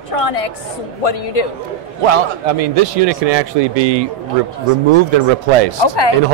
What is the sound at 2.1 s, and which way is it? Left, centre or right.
A man's voice, right.